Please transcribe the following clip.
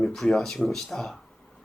부여하신 것이다.